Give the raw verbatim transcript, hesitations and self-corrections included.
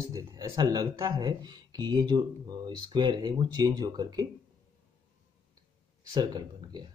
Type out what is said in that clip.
देते हैं। ऐसा लगता है कि ये जो स्क्वायर है वो चेंज होकर के सर्कल बन गया।